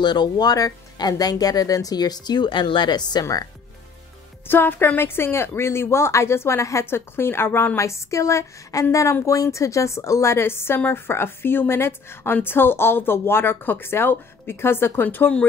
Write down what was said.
Little water and then get it into your stew and let it simmer. So after mixing it really well, I just went ahead to clean around my skillet, and then I'm going to just let it simmer for a few minutes until all the water cooks out, because the kontomire